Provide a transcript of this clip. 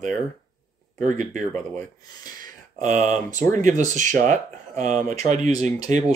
There. Very good beer, by the way. So we're going to give this a shot. I tried using table